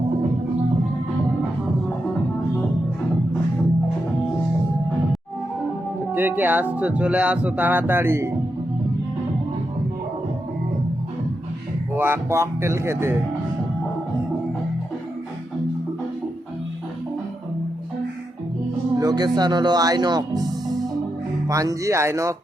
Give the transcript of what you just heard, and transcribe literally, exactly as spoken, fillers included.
কে কে আসছো চলে আসো তাড়াতাড়ি গোয়া ককটেল খেতে। লোকেশন হলো আইনক্স, পাঞ্জি আইনক্স।